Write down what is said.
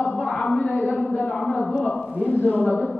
اخبار عمنا إيه؟ قال له عمنا الدولار بينزل ولا بيطلع؟